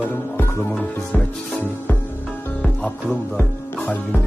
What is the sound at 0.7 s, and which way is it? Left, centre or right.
Music, centre.